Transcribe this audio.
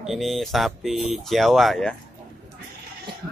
Ini sapi Jawa ya.